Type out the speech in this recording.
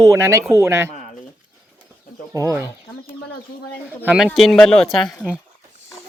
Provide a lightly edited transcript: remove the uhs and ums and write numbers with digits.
นะ ในคุนะ โอ้ย ให้มันกินเบิดโลดซะ ให้มันกินเบิดโลดซะ